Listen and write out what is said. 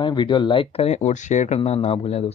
Video like करें और share करना ना भूलें दोस्तों।